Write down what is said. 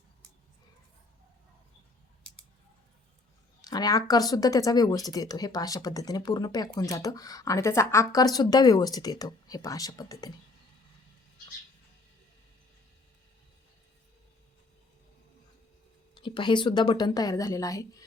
आणि आकारसुद्धा त्याचा व्यवस्थित येतो. हे पहा अशा पद्धतीने पूर्ण पॅक होऊन जातं आणि त्याचा आकारसुद्धा व्यवस्थित येतो. हे पहा अशा पद्धतीने. हे सुद्धा बटन तयार झालेलं आहे.